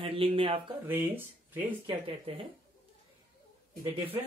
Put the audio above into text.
Handling में आपका range क्या कहते हैं, the difference.